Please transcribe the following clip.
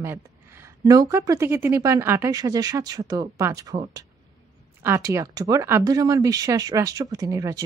নৌকা প্রতীকে তিনি পান 28,705 ভোট। 8ই অক্টোবর আব্দুর রহমান বিশ্বাস রাষ্ট্রপতি নির্বাচিত।